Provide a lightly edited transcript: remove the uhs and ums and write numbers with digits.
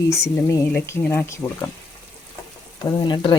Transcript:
പീസിന്റെ മേലേക്ക് ഇങ്ങനെ ആക്കി കൊടുക്കണം. അപ്പോൾ അതിങ്ങനെ ഡ്രൈ.